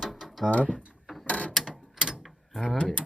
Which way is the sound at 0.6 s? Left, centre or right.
Right.